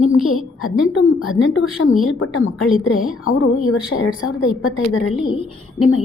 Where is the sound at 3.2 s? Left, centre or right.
Left.